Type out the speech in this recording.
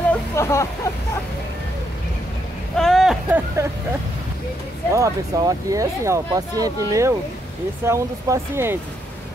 Olha só. Ó, pessoal, aqui é assim, ó, o paciente meu, esse é um dos pacientes.